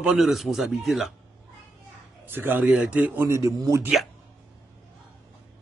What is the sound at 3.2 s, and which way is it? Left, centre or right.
Speech, right.